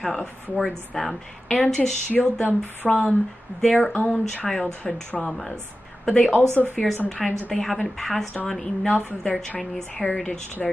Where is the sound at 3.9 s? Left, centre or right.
Left.